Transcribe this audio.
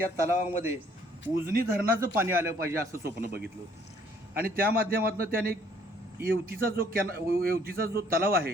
या तलावामध्ये उजनी धरणाचं पाणी आलं पाहिजे असं स्वप्न बघितलं होतं आणि त्या माध्यमातून त्याने येवतीचा जो तलाव आहे.